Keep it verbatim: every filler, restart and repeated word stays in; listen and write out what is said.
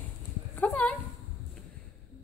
Come on.